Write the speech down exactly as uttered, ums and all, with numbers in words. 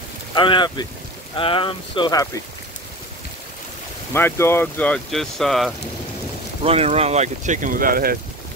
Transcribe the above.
I'm happy. I'm so happy. My dogs are just uh, running around like a chicken without a head.